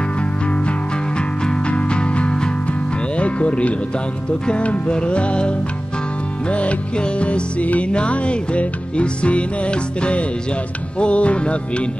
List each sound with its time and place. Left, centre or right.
0.5 s music: left